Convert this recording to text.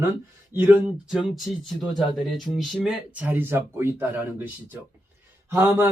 이런 정치 지도자들의 중심에 자리 잡고 있다라는 것이죠. 하마.